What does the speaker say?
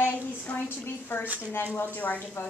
He's going to be first, and then we'll do our devotion.